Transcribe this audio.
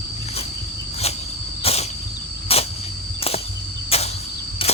(no speech)